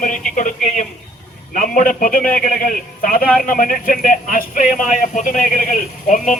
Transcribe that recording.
ഒരുക്കി കൊടുക്കുകയും നമ്മുടെ പൊതുമേഖലകൾ, സാധാരണ മനുഷ്യന്റെ ആശ്രയമായ പൊതുമേഖലകൾ ഒന്നും.